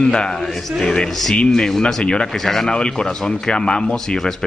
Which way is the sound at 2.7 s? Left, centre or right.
Left.